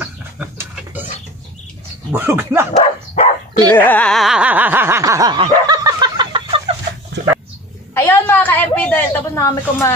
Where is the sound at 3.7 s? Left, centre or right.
Centre.